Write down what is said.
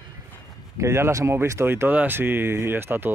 Que ya las hemos visto hoy todas y está todo.